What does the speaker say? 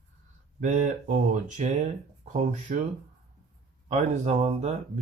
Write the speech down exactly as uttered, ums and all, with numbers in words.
B O C komşu aynı zamanda.